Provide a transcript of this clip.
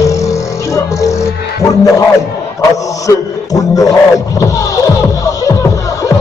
Bring the hype. I said, bring the hype.